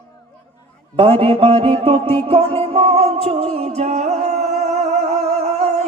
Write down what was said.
বারে বারে প্রতিক্ষণে মন ছুঁয়ে যায়।